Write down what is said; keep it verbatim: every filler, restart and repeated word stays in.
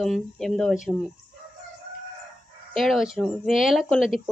ఎనిమిదో వచనము. ఏడవ వచనం, వేల కొలది.